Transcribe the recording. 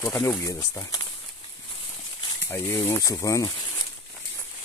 Colocar melgueiras, tá? Aí o irmão Silvano.